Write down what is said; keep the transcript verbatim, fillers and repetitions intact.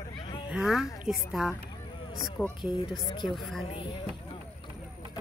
Lá está os coqueiros que eu falei.